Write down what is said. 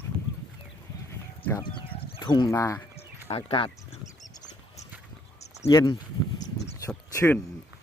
กับทุ่งนาอากาศ เย็น สดชื่น